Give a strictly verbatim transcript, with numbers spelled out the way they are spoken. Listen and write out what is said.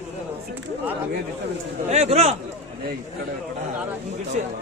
ಏ ಗುರು.